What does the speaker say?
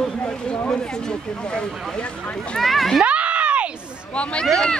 Nice! Well, Mikey.